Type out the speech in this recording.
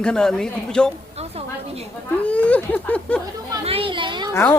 ขนาดนี้คุณผู้ชม เอาสอง ไม่แล้ว เอา